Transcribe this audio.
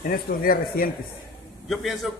en estos días recientes? Yo pienso